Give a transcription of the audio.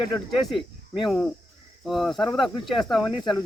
చేసి మేము సర్వదా కృషి చేస్తామని సెలవు.